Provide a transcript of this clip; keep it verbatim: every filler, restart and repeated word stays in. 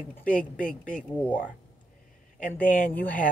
Big, big, big war. And then you have